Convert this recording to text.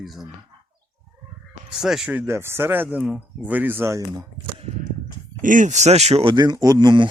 Все, що йде всередину, вирізаємо. І все, що один одному.